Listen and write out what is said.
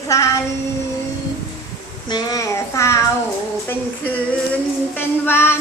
พลัน แม่เฝ้าเป็นคืนเป็นวัน